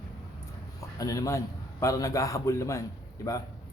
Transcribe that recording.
Ano naman, para naghahabol naman, di ba?